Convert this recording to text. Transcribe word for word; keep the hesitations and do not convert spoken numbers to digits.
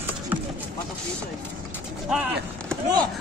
Pasok dito eh. Ah!